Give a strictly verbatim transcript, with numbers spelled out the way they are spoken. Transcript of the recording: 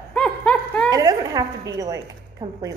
And it doesn't have to be like completely.